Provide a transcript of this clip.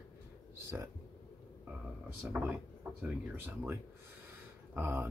Set assembly, setting gear assembly.